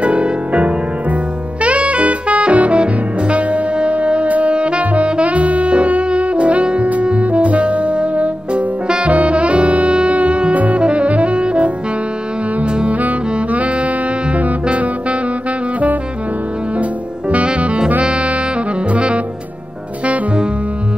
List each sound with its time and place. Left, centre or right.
0.0 s music: right
2.8 s wind instrument: right
9.1 s saxophone: right
9.9 s music: right
10.8 s saxophone: right
12.6 s music: right
13.0 s music: right
17.3 s music: right
18.0 s saxophone: right